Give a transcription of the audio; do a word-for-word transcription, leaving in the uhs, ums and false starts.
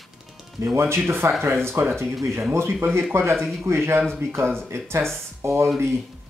They want you to factorize this quadratic equation. Most people hate quadratic equations because it tests all the